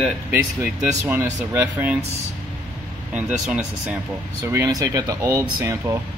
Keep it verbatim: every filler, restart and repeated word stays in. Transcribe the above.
Basically, this one is the reference and this one is the sample. So we're gonna take out the old sample.